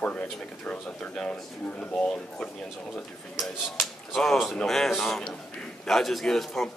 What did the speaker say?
Quarterbacks making throws on third down and moving the ball and putting the end zone. What does that do for you guys? As opposed to no Man, that just get us pumped.